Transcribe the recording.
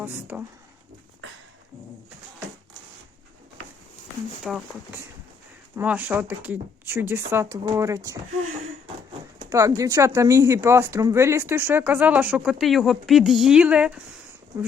Просто. Так от. Маша отакі чудеса творить. Так, дівчата, мій гіпеаструм виліз, той, що я казала, що коти його під'їли.